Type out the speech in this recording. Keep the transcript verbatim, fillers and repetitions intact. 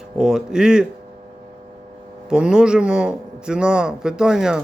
От. І помножимо, ціна питання.